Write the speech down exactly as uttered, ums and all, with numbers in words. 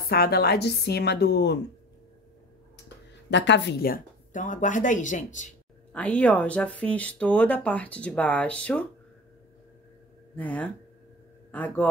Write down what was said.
Laçada lá de cima do da cavilha. Então, aguarda aí, gente. Aí, ó, já fiz toda a parte de baixo, né? Agora,